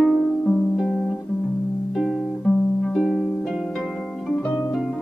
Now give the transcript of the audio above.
(no speech)